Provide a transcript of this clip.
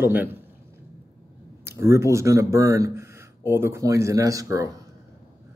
Settlement, Ripple's going to burn all the coins in escrow.